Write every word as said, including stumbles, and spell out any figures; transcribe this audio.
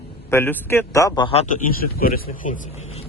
Пелюстки та багато інших корисних функцій.